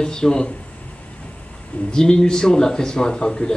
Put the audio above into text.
Une diminution de la pression intraoculaire.